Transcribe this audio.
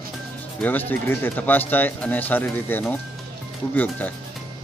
વ્યવસ્થિત રીતે તપાસ થાય અને સારી રીતે એનો ઉપયોગ થાય.